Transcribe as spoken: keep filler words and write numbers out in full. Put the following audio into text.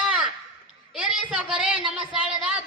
ಇರ್ಲಿ ಸಾವುಕಾರೆ, ನಮ್ಮ ಸಾಲದ.